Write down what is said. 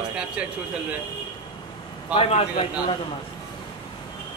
Snapchat show चल रहा है। भाई मास्क, भाई थोड़ा सा मास्क।